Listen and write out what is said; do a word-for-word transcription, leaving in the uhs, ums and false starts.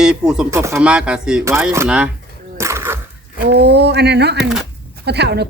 ผู้สมทบเข้ามาก็สิไว้นะ โอ้อันนั้นเนาะอันพ่อเฒ่าเนาะ